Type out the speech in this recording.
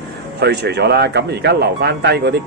去除咗啦。咁而家留翻低嗰啲。